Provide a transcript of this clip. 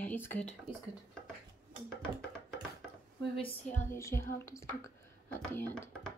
It's good, it's good. We will see, Alicia, how this look at the end.